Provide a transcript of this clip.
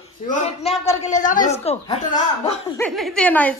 Kidnap करके ले जाना इसको, हटना बोलने नहीं देना।